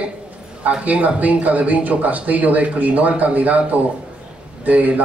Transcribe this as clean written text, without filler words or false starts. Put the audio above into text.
Aquí en la finca de Vincho Castillo declinó el candidato de la